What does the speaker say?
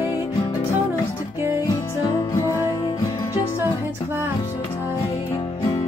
Tunnels to gates of light, just our hands clasped so tight.